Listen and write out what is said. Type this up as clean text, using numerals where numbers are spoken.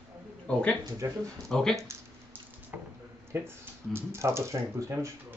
Okay. Objective. Okay. Hits. Top of strength, boost damage.